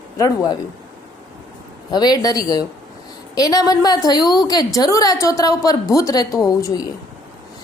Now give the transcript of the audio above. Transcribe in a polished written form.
રડવું આવ્યું. હવે એ ડરી ગયો. એના મનમાં થયું કે જરૂર આ ચોતરા ઉપર ભૂત રહેતું હોવું જોઈએ.